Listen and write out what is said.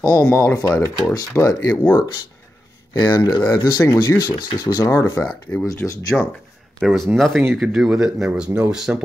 All modified, of course, but it works. And this thing was useless. This was an artifact. It was just junk. There was nothing you could do with it, and there was no simple